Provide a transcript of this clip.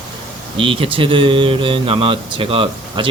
이 개체들은 아마 제가 아직